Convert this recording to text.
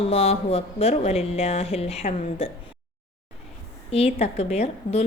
അല്ലാഹു അക്ബർ വലില്ലാഹിൽ ഹംദ്. ഈ തക്ബീർ ദുൽ